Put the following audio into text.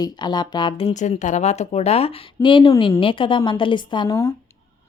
అలా ప్రార్థించిన తర్వాత కూడా నేను నిన్నే కదా మందలిస్తాను.